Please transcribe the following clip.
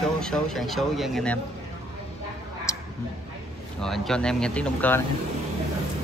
Số sang số cho anh em. Rồi cho anh em nghe tiếng động cơ này.